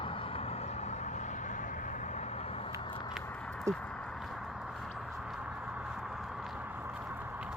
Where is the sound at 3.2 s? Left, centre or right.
Centre.